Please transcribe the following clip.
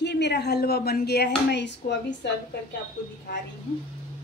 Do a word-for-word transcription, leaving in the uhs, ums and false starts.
ये मेरा हलवा बन गया है, मैं इसको अभी सर्व करके आपको दिखा रही हूँ।